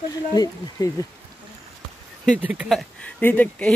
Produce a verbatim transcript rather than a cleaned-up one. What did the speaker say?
Niet, niet, niet te, niet te.